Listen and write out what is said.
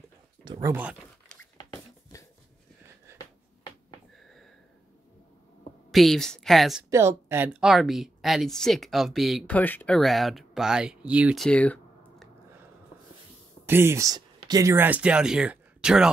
The robot. Peeves has built an army and is sick of being pushed around by you two. Peeves, get your ass down here. Turn off.